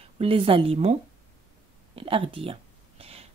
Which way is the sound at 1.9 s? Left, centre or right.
Right.